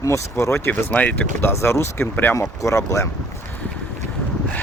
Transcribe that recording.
Москвороті, ви знаєте куди, за русским прямо кораблем.